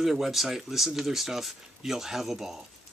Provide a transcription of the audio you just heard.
Their website, listen to their stuff. You'll have a ball.